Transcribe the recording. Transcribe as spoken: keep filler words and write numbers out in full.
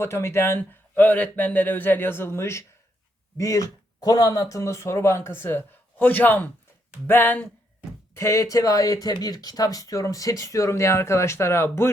Atomi'den öğretmenlere özel yazılmış bir konu anlatımlı soru bankası. Hocam ben T Y T ve A Y T bir kitap istiyorum, set istiyorum diyen arkadaşlara buyurun.